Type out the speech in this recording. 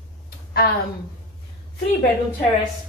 3-bedroom terrace.